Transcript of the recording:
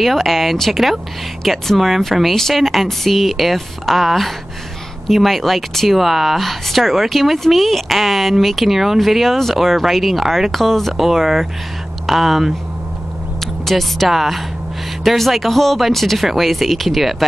And check it out, get some more information, and see if you might like to start working with me and making your own videos or writing articles or just there's like a whole bunch of different ways that you can do it. But